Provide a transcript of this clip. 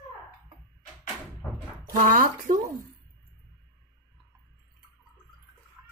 4.